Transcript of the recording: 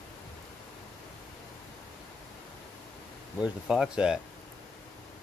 Where's the fox at?